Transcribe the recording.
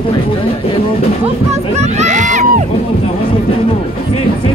On France Bleu.